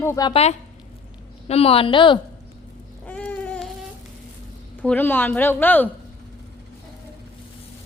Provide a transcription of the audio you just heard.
ผูกเอาไป น้ำหมอนเด้อ ผูน้ำหมอนพะลูกเด้อ